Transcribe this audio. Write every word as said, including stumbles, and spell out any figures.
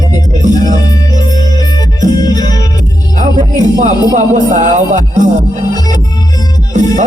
ติดถึงนะครับ เอาเพลงนี้มอบผู้บ่าวผู้สาวบ้านเฮา ขอ